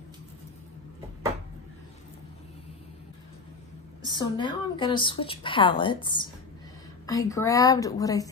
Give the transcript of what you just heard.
So now I'm gonna switch palettes. I grabbed what I